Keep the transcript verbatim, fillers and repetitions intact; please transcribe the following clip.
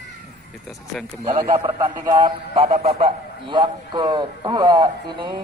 Kita saksikan kembali. Jalannya pertandingan pada babak yang kedua ini.